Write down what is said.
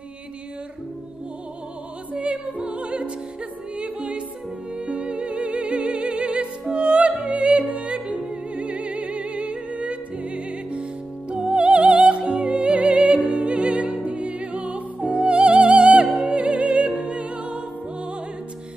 Wie die Rose im Wald, sie weiß nichts von ihrer Blüte, doch jedem, der vor ihm erwalt.